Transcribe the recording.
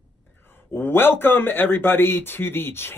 Welcome, everybody, to the